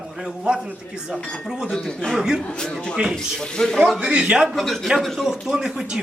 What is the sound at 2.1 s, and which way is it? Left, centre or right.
Speech, centre.